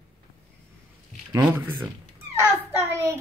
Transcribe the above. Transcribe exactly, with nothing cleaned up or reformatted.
Ne oldu kızım? Hastaneye.